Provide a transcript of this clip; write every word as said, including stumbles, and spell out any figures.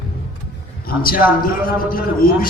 आमच्या आंदोलनाबद्दल ओबीसी.